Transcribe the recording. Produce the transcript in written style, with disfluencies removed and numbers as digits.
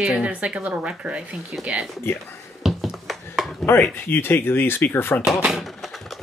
There's like a little record I think you get. Yeah. All right, you take the speaker front off.